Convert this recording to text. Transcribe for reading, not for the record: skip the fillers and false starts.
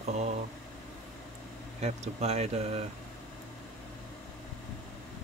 Or have to buy the.